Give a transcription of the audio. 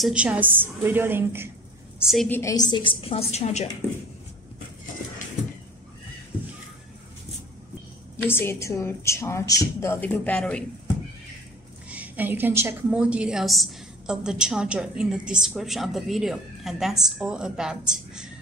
Such as Radiolink CBA6 Plus charger. Use it to charge the little battery. And you can check more details of the charger in the description of the video. And that's all about.